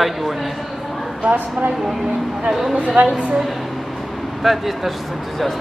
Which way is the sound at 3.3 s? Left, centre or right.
Centre.